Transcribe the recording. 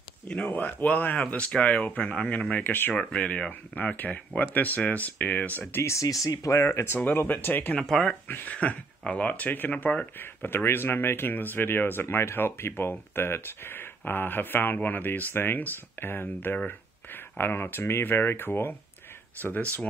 You know what? While I have this guy open, I'm going to make a short video. Okay, what this is, is a DCC player. It's a little bit taken apart, a lot taken apart, but the reason I'm making this video is it might help people that have found one of these things, and they're, I don't know, to me, very cool. So this